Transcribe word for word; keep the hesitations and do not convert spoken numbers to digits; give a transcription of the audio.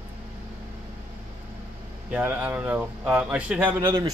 Yeah, I, I don't know. Um, I should have another machine.